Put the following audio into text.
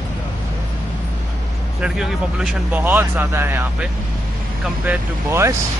लड़कियों की पॉपुलेशन बहुत ज़्यादा है यहाँ पे compare to boys.